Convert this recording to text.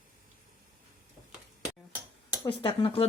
Ось так накладаю.